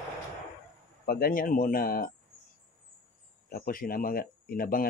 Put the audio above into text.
Pag ganyan mo na, tapos inabangan.